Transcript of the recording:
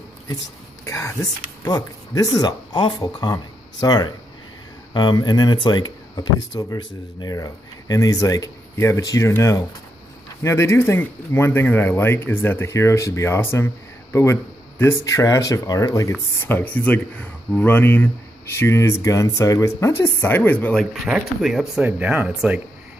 It's, God, this book, this is an awful comic. Sorry. And then it's like a pistol versus an arrow. And he's like, yeah, but you don't know. Now, they do think one thing that I like is that the hero should be awesome. But with this trash of art, like, it sucks. He's like running, shooting his gun sideways. Not just sideways, but like practically upside down. It's like,